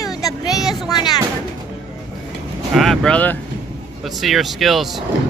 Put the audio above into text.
The biggest one ever. All right, brother. Let's see your skills.